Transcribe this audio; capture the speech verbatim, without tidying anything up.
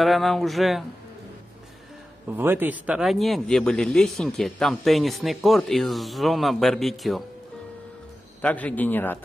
Сторона уже в этой стороне, где были лесенки, там теннисный корт и зона барбекю. Также генератор.